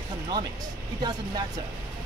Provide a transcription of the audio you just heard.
Economics. It doesn't matter.